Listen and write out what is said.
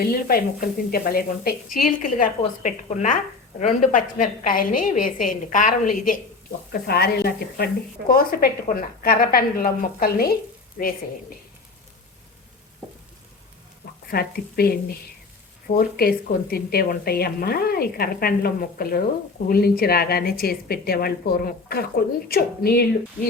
వెల్లుల్లిపాయ ముక్కలు తింటే భలే ఉంటాయి. చీలికలుగా కోసి పెట్టుకున్న 2 పచ్చిమిరపకాయల్ని వేసేయండి. కారంలో ఇదే. ఒక్కసారి ఇలా తిప్పండి. కోసి పెట్టుకున్న కర్రపెండల ముక్కల్ని వేసేయండి. ఒకసారి తిప్పేయండి. ఫోర్క్ వేసుకొని తింటే ఉంటాయి అమ్మా ఈ కర్రపెండలం ముక్కలు. స్కూల్ నుంచి రాగానే చేసి పెట్టేవాళ్ళు పూర్వం. ఒక్క కొంచెం నీళ్లు. ఈ